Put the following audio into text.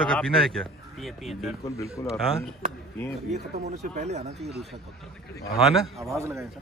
का पीना है क्या? पिए पिए। बिल्कुल बिल्कुल, आप हाँ? पिए। ये खत्म होने से पहले आना चाहिए दूसरा कप। हाँ ना? आवाज लगाएं सर।